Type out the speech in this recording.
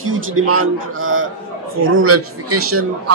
Huge demand for rural electrification.